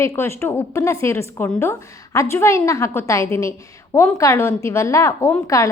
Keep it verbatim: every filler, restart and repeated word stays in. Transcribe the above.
ಬೇಕೋ ಅಷ್ಟು ಉಪ್ಪನ್ನ ಸೇರಿಸ್ಕೊಂಡು ಅಜ್ವೈನ್ನ ಹಾಕೋತಾ ಇದ್ದೀನಿ. ಓಂ ಕಾಳು ಅಂತೀವಲ್ಲ, ಓಂ ಕಾಳು.